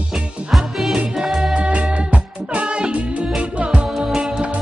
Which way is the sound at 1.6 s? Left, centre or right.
Right.